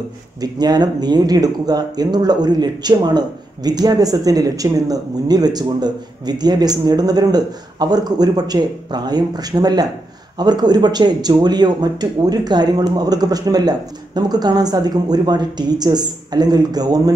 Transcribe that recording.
വിജ്ഞാനം നേടിയെടുക്കുക എന്നുള്ള ഒരു ലക്ഷ്യമാണ് വിദ്യാഭ്യാസത്തിന്റെ ലക്ഷ്യമെന്ന് മുന്നിൽ വെച്ചുകൊണ്ട് വിദ്യാഭ്യാസം നേടുന്നവരുണ്ട്. അവർക്ക് ഒരു പക്ഷേ പ്രായം പ്രശ്നമല്ല, അവർക്ക് ഒരു പക്ഷേ ജോലിയോ മറ്റു ഒരു കാര്യങ്ങളും അവർക്ക് പ്രശ്നമല്ല. നമുക്ക് കാണാൻ സാധിക്കും ഒരുപാട് ടീച്ചേഴ്സ് അല്ലെങ്കിൽ ഗവൺമെൻറ്.